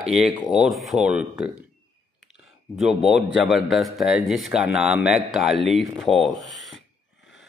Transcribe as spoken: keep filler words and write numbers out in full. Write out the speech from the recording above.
एक और सोल्ट जो बहुत ज़बरदस्त है, जिसका नाम है कालीफॉस।